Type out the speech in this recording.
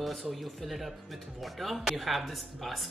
So you fill it up with water. You have this basket.